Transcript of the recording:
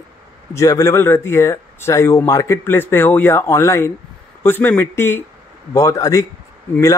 जो अवेलेबल रहती है, चाहे वो मार्केट प्लेस पे हो या ऑनलाइन, उसमें मिट्टी बहुत अधिक मिला।